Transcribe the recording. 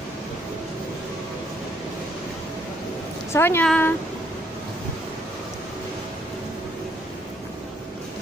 Соня!